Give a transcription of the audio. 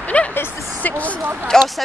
Isn't it? It's the 6th or 7th.